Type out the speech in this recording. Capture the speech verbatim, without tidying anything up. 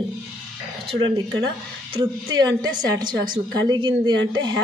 చూడండి, ఇక్కడ తృప్తి అంటే సాటిస్ఫాక్షన్, కలిగింది అంటే.